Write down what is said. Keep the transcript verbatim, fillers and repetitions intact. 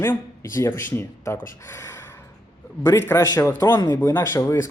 Є ручні також. Беріть краще електронний, бо інакше ви.